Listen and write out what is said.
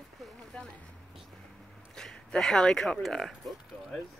Cool, I've done it. The helicopter. Book, guys.